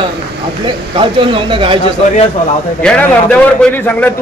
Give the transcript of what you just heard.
आपले कालच्यान सांगता गायचे. येणार अर्द्यावर पयलीं सांगलें.